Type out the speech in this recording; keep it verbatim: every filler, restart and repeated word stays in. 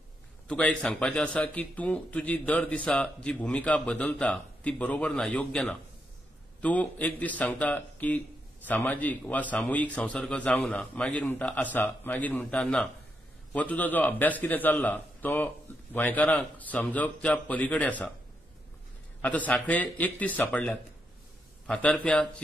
तुका एक सांगपाचें आसा की तूं तुजी दर दिसा जी भुमिका बदलता ती बरोबर ना, योग्य ना. तूं एक दीस सांगता की सामाजीक वा सामुहीक संसर्ग जावंक ना, मागीर म्हणटा आसा, मागीर म्हणटा ना. हो तुजो जो अभ्यास कितें चल्ला तो गोंयकारांक समजवच्या पलीकडे आसा. आतां सांखळे एकतीस सापडल्यात, फातर्फ्यां.